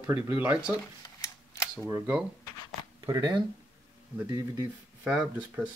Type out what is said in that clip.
Pretty blue lights up. So we'll go, put it in. On the DVDFab, just press